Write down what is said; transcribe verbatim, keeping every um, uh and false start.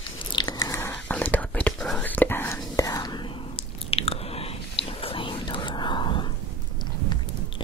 A little bit bruised and um, inflamed overall.